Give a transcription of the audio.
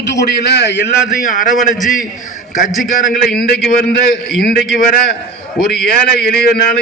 தூத்துக்குடியில் எல்லாத்தையும் அரவணைச்சு கட்சிக்காரங்களை இன்றைக்கு வர ஒரு ஏழை எளியனாலும்.